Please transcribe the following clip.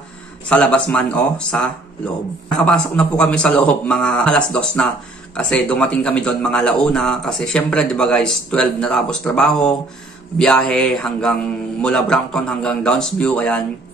Sa labas man o sa loob. Nakapasok na po kami sa loob mga alas 2 na. Kasi dumating kami doon mga launa. Kasi syempre, di ba guys, 12 na tapos trabaho, biyahe hanggang mula Brampton hanggang Downsview, ayan.